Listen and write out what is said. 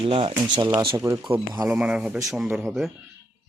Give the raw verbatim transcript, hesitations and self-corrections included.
ইনশাল্লাহ আশা করি খুব ভালো মানের হবে, সুন্দর হবে।